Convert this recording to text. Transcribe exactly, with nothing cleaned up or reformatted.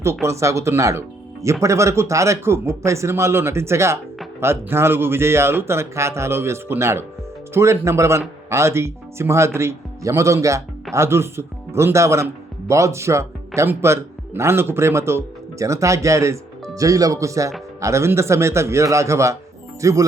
కొనసాగుతున్నాడు. ఇప్పటి వరకు తారక్ ముప్పై సినిమాల్లో నటించగా పద్నాలుగు విజయాలు తన ఖాతాలో వేసుకున్నాడు. Student number one, Aadi, Simhadri, Yamadonga, Adhurs, Brindavanam, Baadshah, Temper, Nannaku Prematho, Janatha Garage, Jai Lava Kusa, Aravinda Sametha Veeraraghava, triple.